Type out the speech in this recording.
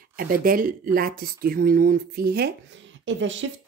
أبدا لا تستهونون فيها. إذا شفت.